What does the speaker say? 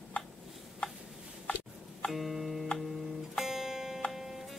(no speech)